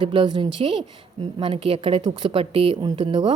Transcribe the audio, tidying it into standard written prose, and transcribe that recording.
Blouse నుంచి మనకి ఎక్కడైతే ఉక్సు పట్టి ఉంటుందో.